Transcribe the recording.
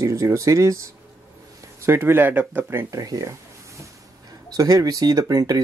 00 series. So it will add up the printer here. So here we see the printer is